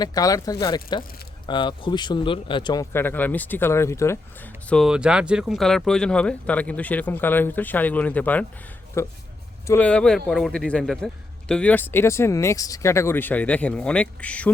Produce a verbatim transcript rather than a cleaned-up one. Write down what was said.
Colour থাকবে আরেকটা, খুবই সুন্দর চমৎকার একটা কালার, মিষ্টি কালারের ভিতরে। সো যার যেরকম কালার প্রয়োজন হবে তারা কিন্তু সেরকম কালারের ভিতরে শাড়িগুলো নিতে পারেন। তো চলে যাবো এর পরবর্তী ডিজাইনটাতে। তো ভিউয়ার্স, এটা হচ্ছে নেক্সট ক্যাটাগরি শাড়ি। দেখেন অনেক সুন্দর।